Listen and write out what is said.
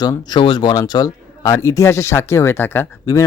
সবুজ বনাঞ্চল আর ইতিহাসের সাক্ষী হয়ে থাকা বিভিন্ন।